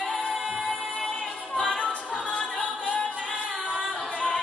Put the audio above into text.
Why don't you come on over, Valerie?